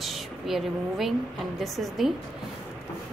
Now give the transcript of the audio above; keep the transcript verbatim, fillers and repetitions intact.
We are removing, and this is the